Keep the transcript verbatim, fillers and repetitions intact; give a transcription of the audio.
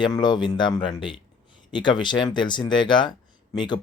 విందాం రండి. ఇక విషయం తెలిసిందేగా మీకు.